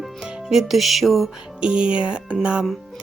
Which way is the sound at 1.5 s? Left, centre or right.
Centre.